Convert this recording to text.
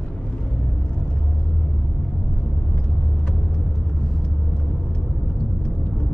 (no speech)